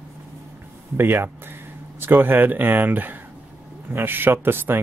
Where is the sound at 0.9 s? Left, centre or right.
Right.